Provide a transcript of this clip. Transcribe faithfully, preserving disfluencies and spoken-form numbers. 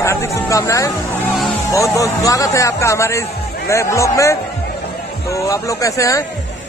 हार्दिक शुभकामनाएं, बहुत बहुत स्वागत है आपका हमारे इस नए ब्लॉग में। तो आप लोग कैसे हैं?